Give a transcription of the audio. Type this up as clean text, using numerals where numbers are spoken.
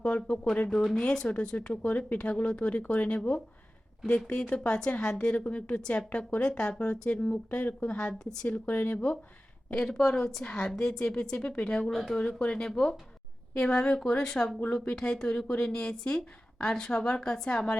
অল্প করে ডো নিয়ে ছোট ছোট করে পিঠাগুলো তৈরি করে নেব। দেখতেই তো পাচ্ছেন, হাত দিয়ে এরকম একটু চ্যাপটা করে তারপর হচ্ছে এর মুখটা এরকম হাত দিয়ে ছিল করে নেব। এরপর হচ্ছে হাত দিয়ে চেপে চেপে পিঠাগুলো তৈরি করে নেব। এভাবে করে সবগুলো পিঠাই তৈরি করে নিয়েছি। আর সবার কাছে আমার